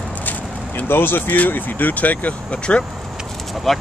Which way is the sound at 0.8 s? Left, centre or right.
Left.